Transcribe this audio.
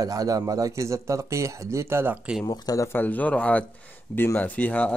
على مراكز التلقيح لتلقي مختلف الجرعات بما فيها.